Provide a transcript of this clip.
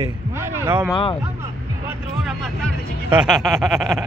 No más. 4 horas más tarde, chiquito.